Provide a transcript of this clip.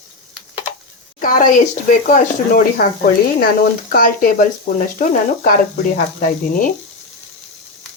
ಖಾರ ಎಷ್ಟು ಬೇಕೋ ಅಷ್ಟು ನೋಡಿ ಹಾಕ್ಕೊಳ್ಳಿ. ನಾನು ಒಂದು 1/4 ಟೇಬಲ್ ಸ್ಪೂನಷ್ಟು ನಾನು ಖಾರದ ಪುಡಿ ಹಾಕ್ತಾ ಇದ್ದೀನಿ.